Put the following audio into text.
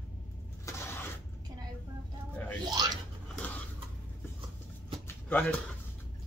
Can I open up that one? Yeah, you can. Go ahead.